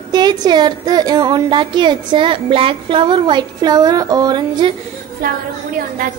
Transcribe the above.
ചേർത്ത് ഉണ്ടാക്കി വെച്ച black flower, white flower, orange ഫ്ലവറും കൂടി ഉണ്ടാക്കി.